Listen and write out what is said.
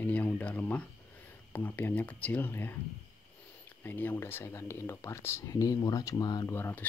Ini yang udah lemah, pengapiannya kecil ya. Nah, ini yang udah saya ganti Indoparts. Ini murah, cuma 200